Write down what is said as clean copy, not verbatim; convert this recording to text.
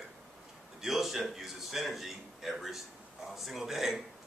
The dealership uses Synergy every single day.